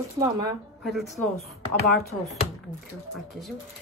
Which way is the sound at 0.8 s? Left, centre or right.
Centre.